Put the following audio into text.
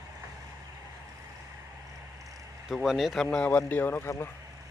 ทุกวันนี้ทำนาวันเดียวเนาะครับเนาะ